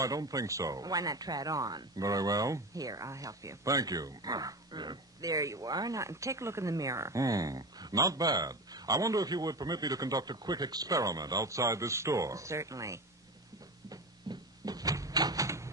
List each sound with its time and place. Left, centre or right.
0.0 s speech: right
13.8 s cupboard open or close: right